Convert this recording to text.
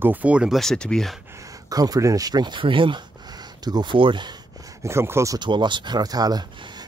Go forward and bless it to be a comfort and a strength for him to go forward and come closer to Allah subhanahu wa ta'ala.